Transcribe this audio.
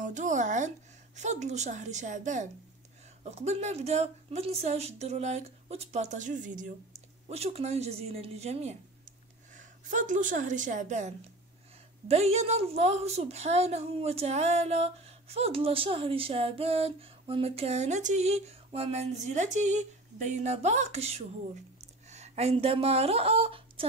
موضوع عن فضل شهر شعبان. وقبل ما نبداو ما تنساوش ديروا لايك وتبارطاجيو الفيديو، وشكرا جزيلا للجميع. فضل شهر شعبان. بين الله سبحانه وتعالى فضل شهر شعبان ومكانته ومنزلته بين باقي الشهور عندما رأى.